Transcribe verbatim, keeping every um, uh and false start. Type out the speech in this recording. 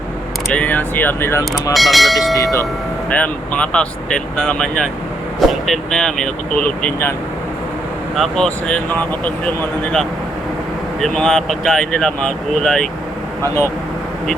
Ganyan yung C R nila ng mga Bangladesh dito. Ayan mga paps, tent na naman yan. Yung tent na yan, may natutulog din yan. Tapos, ayan mga kapaps, yung ano nila, yung mga pagkain nila, mga gulay, manok. Dito.